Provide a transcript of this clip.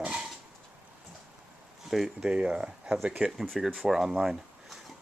They have the kit configured for online.